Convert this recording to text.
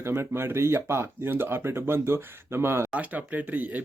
Comment ಮಾಡ್ರಿ ಯಪ್ಪ. ಇನ್ನೊಂದು ಅಪ್ಡೇಟ್ ಬಂದು ನಮ್ಮ ಲಾಸ್ಟ್ ಅಪ್ಡೇಟ್ ರೀ.